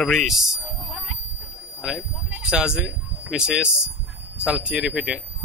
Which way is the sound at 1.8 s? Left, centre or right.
Centre.